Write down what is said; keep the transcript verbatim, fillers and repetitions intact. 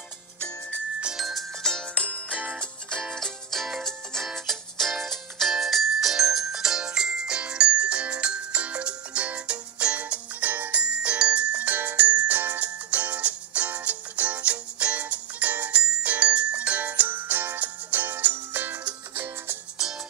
(no speech)